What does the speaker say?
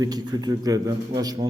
Kötülüklerden ulaşmanız.